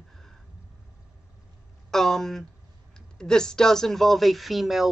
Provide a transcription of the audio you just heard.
This does involve a female